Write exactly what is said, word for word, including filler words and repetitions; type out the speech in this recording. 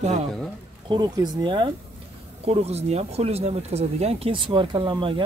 Ha, quruqingizni ham, quruqingizni ham, qo'lingizni ham o'tkazadigan, keyin svarkalanmagan.